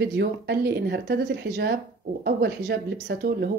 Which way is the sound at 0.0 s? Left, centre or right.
Right.